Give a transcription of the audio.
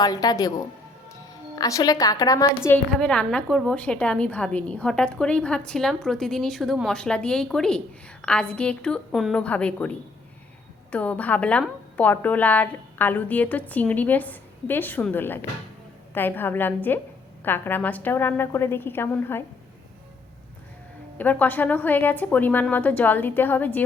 জলটা দেব। আসলে কাঁকড়া মাছ যে এইভাবে রান্না করব সেটা আমি ভাবিনি, হঠাৎ করেই ভাবছিলাম প্রতিদিনই শুধু মশলা দিয়েই করি, আজকে একটু অন্যভাবে করি। তো ভাবলাম পটল আর আলু দিয়ে তো চিংড়ি বেশ বেশ সুন্দর লাগে, তাই ভাবলাম যে কাঁকড়া মাছটাও রান্না করে দেখি কেমন হয়। এবার কষানো হয়ে গেছে, পরিমাণ মতো জল দিতে হবে। যে